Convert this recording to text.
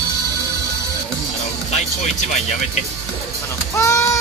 開口一番やめて。